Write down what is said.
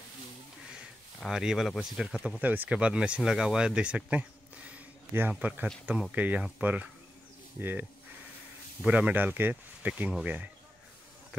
और ये वाला प्रोसीजर ख़त्म होता है, उसके बाद मशीन लगा हुआ है, देख सकते हैं। यहाँ पर ख़त्म होके यहाँ पर ये बोरा में डाल के पैकिंग हो गया है। तो।